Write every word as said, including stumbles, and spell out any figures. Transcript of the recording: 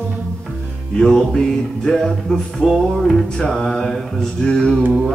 You'll be dead before your time is due.